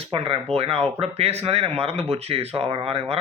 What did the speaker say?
பண்ணுறேன் இப்போ, ஏன்னா அவ கூட பேசுனதே எனக்கு மறந்து போச்சு. ஸோ அவன் வர.